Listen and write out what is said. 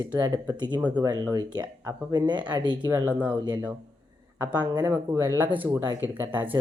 അടുപ്പത്തേക്ക് നമുക്ക് വെള്ളം ഒഴിക്കുക. അപ്പോൾ പിന്നെ അടിക്ക് വെള്ളമൊന്നും ആവില്ലല്ലോ. അപ്പം അങ്ങനെ നമുക്ക് വെള്ളമൊക്കെ ചൂടാക്കി എടുക്കട്ടാ.